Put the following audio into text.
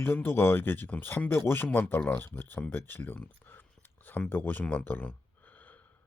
년도가 이게 지금 350만 달러 나왔습니다. 307년 350만 달러.